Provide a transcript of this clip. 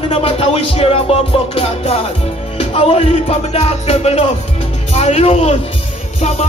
No matter which year a bumbo clot. I will leap on my dogs them love. I lose from.